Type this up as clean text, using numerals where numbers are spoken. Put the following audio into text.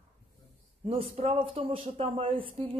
Ну, справа в тому, що там спільні.